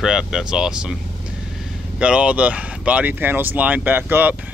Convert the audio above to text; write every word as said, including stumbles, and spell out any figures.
Crap, that's awesome. Got all the body panels lined back up.